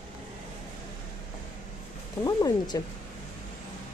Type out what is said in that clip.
Tamam mı anneciğim?